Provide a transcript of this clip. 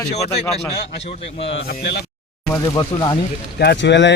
शेवटचा एक प्रश्न, शेवटचा आपल्याला मध्ये बसून आणि त्याच वेळेला.